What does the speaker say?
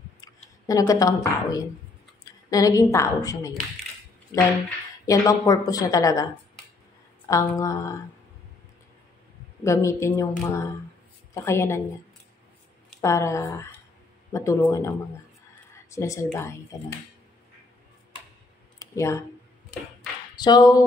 Na nagkataong tao yan. Na naging tao siya ngayon. Dahil yan bang purpose niya talaga ang gamitin yung mga kakayanan niya para matulungan ang mga sinasalbahe. Ganun. Yeah. So,